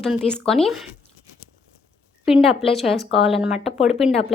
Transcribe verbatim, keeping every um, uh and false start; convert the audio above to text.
తీసుకొని పిండి అప్లై చేసుకోవాలన్నమాట. పొడి పిండి అప్లై.